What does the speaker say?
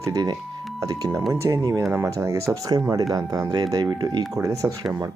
ಇದ್ದೀನಿ. ಅದಕ್ಕಿಂತ ಮುಂಚೆ ನೀವೇ ನಮ್ಮ ಚಾನಲ್ಗೆ ಸಬ್ಸ್ಕ್ರೈಬ್ ಮಾಡಿಲ್ಲ ಅಂತ ಅಂದರೆ ದಯವಿಟ್ಟು ಈ ಕೂಡಲೇ ಸಬ್ಸ್ಕ್ರೈಬ್ ಮಾಡಿ.